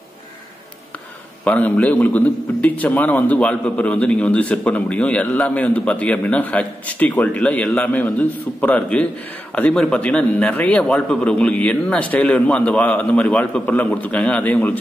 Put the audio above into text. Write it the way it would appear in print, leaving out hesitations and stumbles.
பாருங்க உங்களுக்கு வந்து பிடிச்சமான வந்து வால்பேப்பர் வந்து நீங்கள் வந்து செட் பண்ண முடியும். எல்லாமே வந்து பார்த்தீங்க அப்படின்னா HD குவாலிட்டியில் எல்லாமே வந்து சூப்பராக இருக்குது. அதே மாதிரி பார்த்தீங்கன்னா நிறைய வால்பேப்பர் உங்களுக்கு என்ன ஸ்டைலில் வேணுமோ அந்த மாதிரி வால்பேப்பர்லாம் கொடுத்துருக்காங்க. அதே உங்களுக்கு.